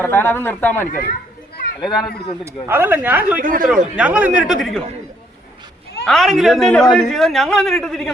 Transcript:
താനത് നിർത്താൻ എനിക്കത് അല്ലെ താനത് പിടിച്ചോണ്ടിരിക്കുക. അതല്ല ഞാൻ ചോദിക്കുന്നത് ഇത്രേ ഉള്ളൂ. ഞങ്ങൾ ഇന്ന് ഇരുട്ടത്തിരിക്കണോ? ആരെങ്കിലും എന്തെങ്കിലും എവിടെയെങ്കിലും ചെയ്താൽ ഞങ്ങൾ ഇന്ന് ഇരുട്ടത്തിരിക്കണം.